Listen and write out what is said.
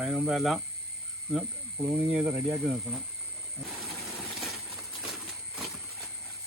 അതിന് മുമ്പ് എല്ലാം പ്രൂണിങ് ചെയ്ത് റെഡിയാക്കി നിർത്തണം.